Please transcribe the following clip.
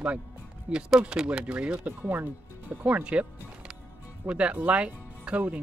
Like you're supposed to with a Doritos, the corn chip, with that light coating.